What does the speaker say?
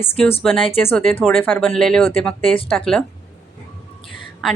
Ice cubes बनायचेच होते, थोडेफार बनलेले होते, मग तेच टाकलं. आणि.